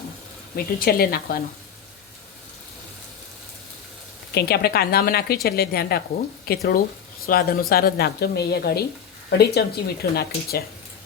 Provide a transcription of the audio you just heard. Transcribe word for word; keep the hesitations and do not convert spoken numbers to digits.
મીઠું છેલ્લે નાખવાનું, કેમ કે આપણે કાંદામાં નાખ્યું છે, એટલે ધ્યાન રાખવું કે થોડું સ્વાદ અનુસાર જ નાખજો. મેં અહીંયા ગાડી અઢી ચમચી મીઠું નાખ્યું છે.